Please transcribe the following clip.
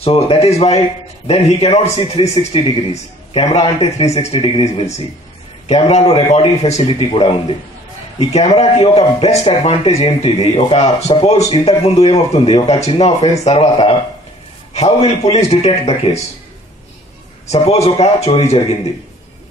So that is why then he cannot see 360 degrees. Camera అంటే 360 degrees will see. కెమెరాలో recording facility కూడా ఉంది. ఈ కెమెరాకి ఒక బెస్ట్ అడ్వాంటేజ్ ఏమిటి? ఒక సపోజ్ ఇంతకు ముందు ఏమవుతుంది, ఒక చిన్న ఆఫెన్స్ తర్వాత how will police detect the case? Suppose ఒక చోరీ జరిగింది.